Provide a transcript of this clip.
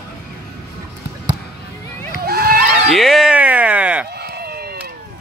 Yeah!